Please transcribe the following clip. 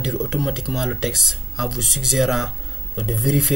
Automatiquement le texte en vous suggérant de vérifier.